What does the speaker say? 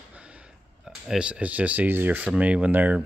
It's just easier for me when they're